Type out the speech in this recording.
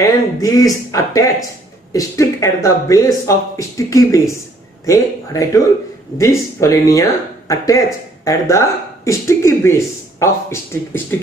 And these attach, stick at the base of sticky base. Okay, what I told? This pollinia attach at the sticky base of sticky